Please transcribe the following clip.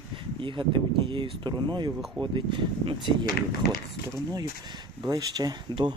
Їхати однією стороною виходить, ну, цією виходить стороною ближче до.